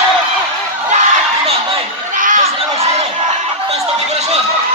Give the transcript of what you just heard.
Rebound by jersey number 0. Pass to Figuracion.